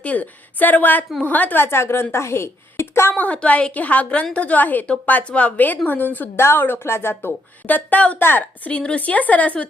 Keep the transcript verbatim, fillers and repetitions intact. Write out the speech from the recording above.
सर्वात महत्वाचा ग्रंथ आहे. इतका महत्व आहे की हा ग्रंथ जो आहे तो पाचवा वेद म्हणून सुद्धा ओळखला जातो. दत्तावतार श्री नृसिंह सरस्वती.